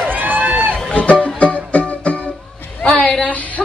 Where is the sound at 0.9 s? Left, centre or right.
Left.